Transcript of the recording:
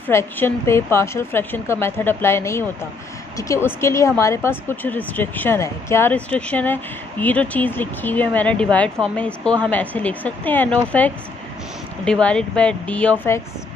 Fraction पे partial fraction का method apply नहीं होता, ठीक है। उसके लिए हमारे पास कुछ रिस्ट्रिक्शन है। क्या रिस्ट्रिक्शन है? ये जो चीज़ लिखी हुई है मैंने डिवाइड फॉर्म में, इसको हम ऐसे लिख सकते हैं n of x divided by d of x।